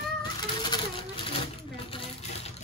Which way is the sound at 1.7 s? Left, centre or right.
Centre.